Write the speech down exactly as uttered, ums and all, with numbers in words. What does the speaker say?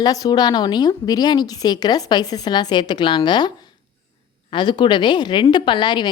நல்லா சூடான உடனேயும் பிரியாணிக்கு சேர்க்குற ஸ்பைசஸ் எல்லாம் சேர்த்துக்கலாங்க. அது கூடவே ரெண்டு பல்லாரி.